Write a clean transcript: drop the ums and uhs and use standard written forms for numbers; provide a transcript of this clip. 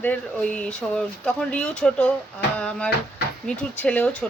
ওই তখন রিউ ছোট, আমার মিঠুর ছেলেও ছোট।